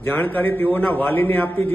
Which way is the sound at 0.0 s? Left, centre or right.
Left.